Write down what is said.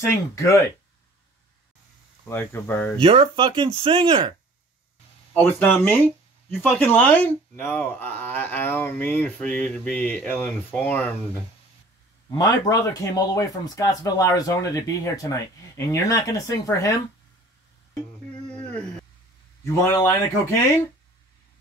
Sing good. Like a bird. You're a fucking singer. Oh, it's not me? You fucking lying? No, I don't mean for you to be ill-informed. My brother came all the way from Scottsville, Arizona to be here tonight, and you're not gonna sing for him? You want a line of cocaine?